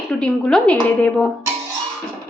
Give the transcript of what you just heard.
একটু ডিমগুলো নেড়ে দেব।